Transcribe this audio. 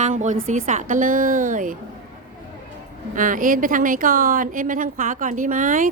างบนศีรษะกันเลย เอ็นไปทางไหนก่อน เอ็นไปทางขวาก่อนดีไหม?